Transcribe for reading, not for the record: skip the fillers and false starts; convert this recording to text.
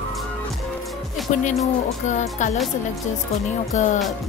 ఇప్పుడు నేను ఒక కలర్ సెలెక్ట్ చేసుకొని ఒక